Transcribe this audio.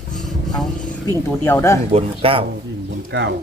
เอาวิ่งตัวเดียวเด้อ วิ่งบน9 วิ่งบน9